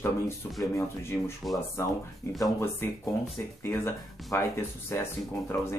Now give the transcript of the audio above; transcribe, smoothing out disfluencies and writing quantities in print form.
Também de suplementos de musculação. Então você com certeza vai ter sucesso em encontrar os